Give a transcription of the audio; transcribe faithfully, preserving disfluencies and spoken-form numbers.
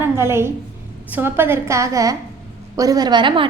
பாரங்களை சுமப்பதற்காக ஒருவர் வரமாட்டார்.